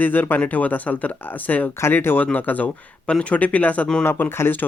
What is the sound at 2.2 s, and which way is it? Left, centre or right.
Speech, left.